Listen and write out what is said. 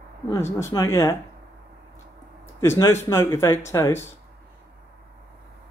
There's no smoke yet. There's no smoke without toast.